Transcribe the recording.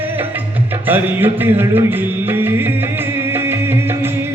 ಹರಿಯುತಿಹಳು ಇಲ್ಲಿ.